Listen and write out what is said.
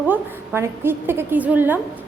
মানে কী থেকে কী জুড়লাম।